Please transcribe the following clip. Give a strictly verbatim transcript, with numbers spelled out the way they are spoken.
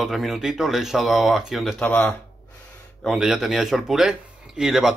Tres minutitos, le he echado aquí donde estaba, donde ya tenía hecho el puré, y le